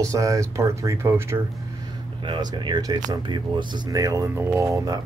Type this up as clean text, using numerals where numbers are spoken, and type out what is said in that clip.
Size part 3 poster. I know it's going to irritate some people. It's just nailed in the wall, not